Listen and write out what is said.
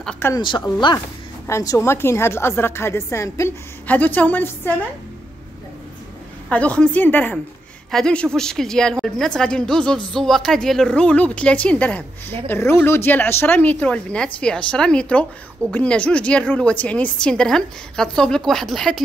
أقل ان شاء الله. هانتوما كاين هذا الأزرق هذا simple، هادو حتى هما نفس الثمن، هادو 50 درهم. هادو نشوفوا الشكل ديالهم البنات. غادي ندوزو للزواقه ديال ال rouleau ب 30 درهم. ال rouleau ديال 10 متر البنات، فيه 10 متر، وقلنا جوج ديال الرولوات يعني 60 درهم. غتصوب لك واحد الحيط.